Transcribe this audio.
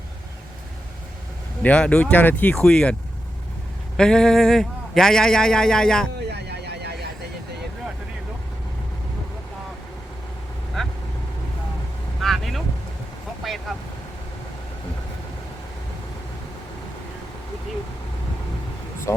เดี๋ยวดูเจ้าหน้าที่คุยกัน เฮ้ยเฮ้ยเฮ้ยเฮ้ยอย่าอย่าอย่าอย่าอย่าอย่า อย่าอย่าอย่าอย่าอย่าใจเย็นใจเย็น ฮะ นี่นุ28ครับ